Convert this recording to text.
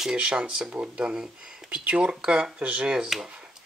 Шансы будут даны. Пятерка жезлов.